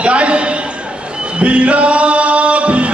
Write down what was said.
Guys, Bira.